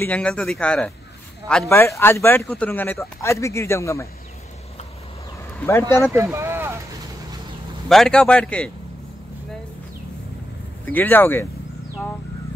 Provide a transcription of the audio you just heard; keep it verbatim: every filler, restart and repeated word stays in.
जंगल तो दिखा रहा है। आज बैठ आज बैठ के उतरूंगा, नहीं तो आज भी गिर जाऊंगा मैं। बैठ के ना तुम, बैठ के बैठ के तो गिर जाओगे। हाँ।